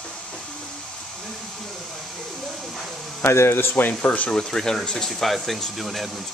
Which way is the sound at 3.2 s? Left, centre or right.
Left.